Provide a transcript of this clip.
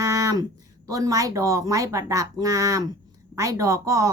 าม ต้นไม้ดอกไม้ประดับงาม ไม้ดอกก็ออก